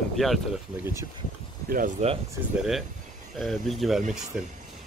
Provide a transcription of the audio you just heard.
Diğer tarafına geçip biraz da sizlere bilgi vermek isterim.